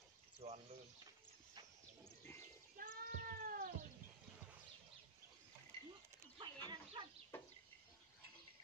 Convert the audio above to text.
ជាន់លឿន។